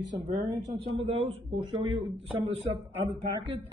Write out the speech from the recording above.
Some variants on some of those. We'll show you some of the stuff out of the packet.